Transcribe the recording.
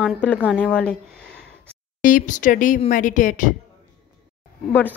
कान पे लगाने वाले। Sleep, study, meditate. Buds.